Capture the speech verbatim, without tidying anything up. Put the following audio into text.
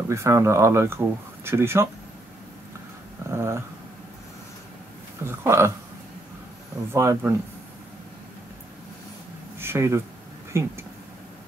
We found at our local chili shop. Uh, there's quite a, a vibrant shade of pink.